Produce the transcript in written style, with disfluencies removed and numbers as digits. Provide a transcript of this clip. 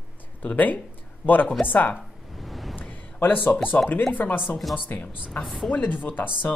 Tudo bem? Bora começar? Olha só, pessoal, a primeira informação que nós temos. A folha de votação